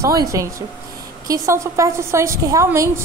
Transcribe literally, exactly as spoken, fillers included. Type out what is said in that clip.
Gente, que são superstições que realmente